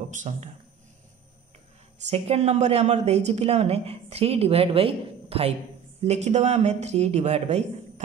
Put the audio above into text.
ଅପସନ୍ଟା। Second ନମ୍ବରରେ ଆମର ଦେଇଛି ପିଲାମାନେ 3 ଡିଭାଇଡ଼ ବାଇ 5। ଲେଖିଦେବା ଆମେ 3 ଡିଭାଇଡ଼ ବାଇ।